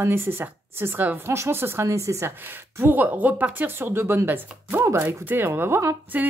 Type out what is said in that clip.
Nécessaire. Franchement, ce sera nécessaire pour repartir sur de bonnes bases. Bon, bah écoutez, on va voir. Hein.